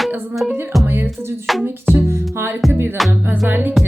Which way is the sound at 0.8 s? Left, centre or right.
Right.